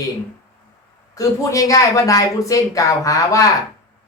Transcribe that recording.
ง คือพูดง่ายๆว่านายวุ้นเส้นกล่าวหาว่า